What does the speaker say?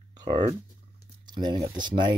Card. And then we got this nice